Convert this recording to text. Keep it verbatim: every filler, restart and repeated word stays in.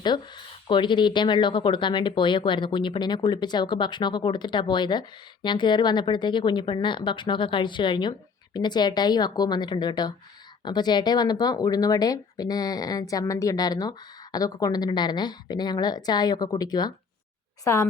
കോഴിക്ക് തീറ്റയും വെള്ളമൊക്കെ കൊടുക്കാൻ വേണ്ടി പോയേക്കുമായിരുന്നു. കുഞ്ഞിപ്പെണ്ണിനെ കുളിപ്പിച്ച് അവൾക്ക് ഭക്ഷണമൊക്കെ കൊടുത്തിട്ടാണ് പോയത്. ഞാൻ കയറി വന്നപ്പോഴത്തേക്ക് കുഞ്ഞിപ്പെണ്ണ് ഭക്ഷണമൊക്കെ കഴിച്ചു കഴിഞ്ഞു. പിന്നെ ചേട്ടായിയും അക്കുവും വന്നിട്ടുണ്ട് കേട്ടോ. അപ്പോൾ ചേട്ടായി വന്നപ്പോൾ ഉഴുന്നുവടയും പിന്നെ ചമ്മന്തി ഉണ്ടായിരുന്നു, അതൊക്കെ കൊണ്ടുവന്നിട്ടുണ്ടായിരുന്നേ. പിന്നെ ഞങ്ങൾ ചായയൊക്കെ കുടിക്കുക. സാമ്പാർ.